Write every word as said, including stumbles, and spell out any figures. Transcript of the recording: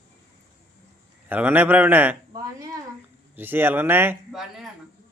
ఎలాగున్నాయి ప్రవీణ? బాగున్నాయి. రిషి, ఎలాగున్నాయి? బాగున్నాయి.